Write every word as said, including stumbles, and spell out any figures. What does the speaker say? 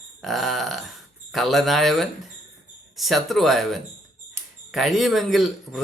ആ, കള്ളനായവൻ, ശത്രുവായവൻ, കഴിയുമെങ്കിൽ.